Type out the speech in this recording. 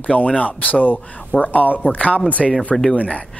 Going up. So we're compensating for doing that.